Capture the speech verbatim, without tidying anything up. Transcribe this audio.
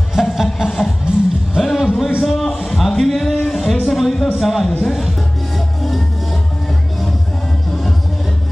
Bueno, por supuesto, aquí vienen esos bonitos caballos, ¿eh?